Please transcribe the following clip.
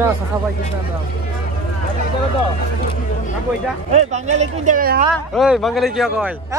চাচা ভাই কিনা দাম। এই বাঙালি কোন জায়গায়? হ্যাঁ, ওই বাঙালি কিয় কয়?